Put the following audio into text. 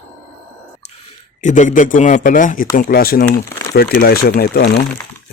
Idagdag ko nga pala itong klase ng fertilizer na ito, ano?